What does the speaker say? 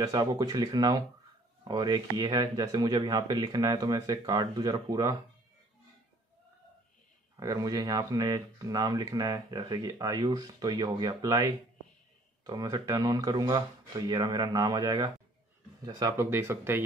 जैसे आपको कुछ लिखना हो, और एक ये है, जैसे मुझे अब यहाँ पे लिखना है तो मैं इसे काट दूँ ज़रा पूरा। अगर मुझे यहाँ अपने नाम लिखना है जैसे कि आयुष, तो ये हो गया अप्लाई। तो मैं इसे टर्न ऑन करूँगा तो ये रहा मेरा नाम आ जाएगा। जैसा आप लोग देख सकते हैं।